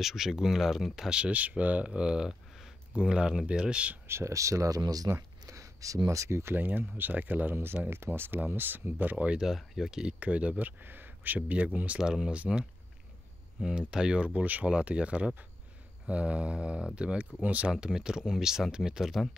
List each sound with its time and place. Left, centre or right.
0.0 s speech: centre
4.1 s speech: right
5.1 s speech: right
6.5 s speech: right
7.5 s speech: right
9.4 s speech: centre
10.2 s speech: right
12.0 s speech: centre
17.7 s speech: centre